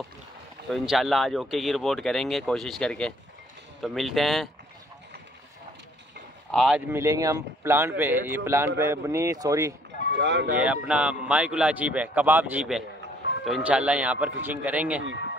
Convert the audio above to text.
तो इंशाल्लाह आज ओके की रिपोर्ट करेंगे कोशिश करके। तो मिलते हैं आज, मिलेंगे हम प्लांट पे, ये प्लांट पे नहीं सॉरी, ये अपना माई कुलाची पे, कबाब जी पे। तो इंशाल्लाह यहाँ पर फिशिंग करेंगे।